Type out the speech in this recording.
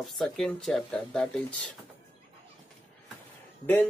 Second chapter, that is.